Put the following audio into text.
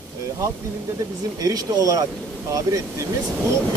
Halk dilinde de bizim erişte olarak tabir ettiğimiz bu.